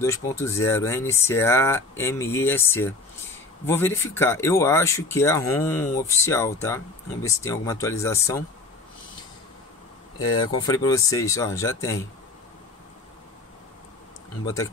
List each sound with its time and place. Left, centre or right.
0.0 s speech: centre
10.2 s speech: centre
14.4 s speech: centre